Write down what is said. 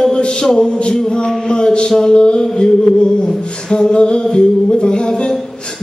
Ever showed you how much I love you, I love you. If I haven't.